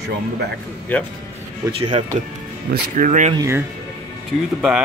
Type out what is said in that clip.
Show them the back. Yep. Which you have to, I'm gonna screw it around here to the back.